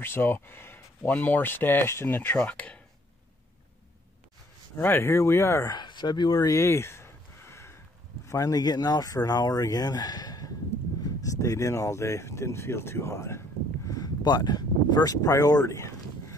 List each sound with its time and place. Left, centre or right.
0.0 s speech: left
4.7 s speech: left
5.7 s speech: left
6.4 s a sound: left
8.3 s speech: left
11.1 s speech: left
14.2 s speech: left